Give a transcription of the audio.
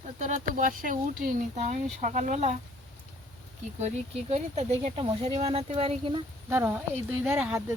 তো তোরা তো বর্ষায় উঠিনি, তা আমি সকালবেলা কি করি কি করি, তা দেখি একটা মশারি বানাতে পারি কিনা। ধরো এই দুই ধারে হাত দিয়ে।